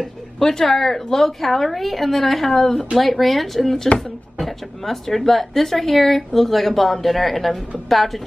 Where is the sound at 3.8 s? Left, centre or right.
Left.